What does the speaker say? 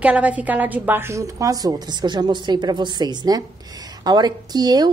Que ela vai ficar lá debaixo junto com as outras, que eu já mostrei pra vocês, né? A hora que eu